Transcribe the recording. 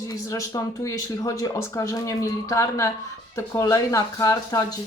Zresztą tu, jeśli chodzi o oskarżenie militarne, to kolejna karta.